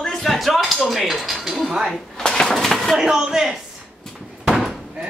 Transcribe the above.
This that Joshua made it. Oh my. Look at all this.